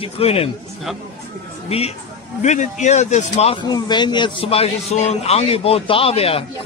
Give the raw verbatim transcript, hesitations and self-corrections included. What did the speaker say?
Die Grünen. Ja. Wie würdet ihr das machen, wenn jetzt zum Beispiel so ein Angebot da wäre?